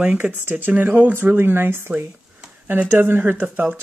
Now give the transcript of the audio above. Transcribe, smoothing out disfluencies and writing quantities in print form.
Blanket stitch, and it holds really nicely, and it doesn't hurt the felt.